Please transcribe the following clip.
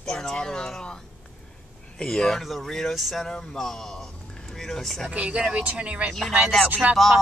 We're in Ottawa. Yeah. Going to the Rideau Centre Mall. Rideau Centre Okay, you're going to be turning right behind You know that we this truck. ball.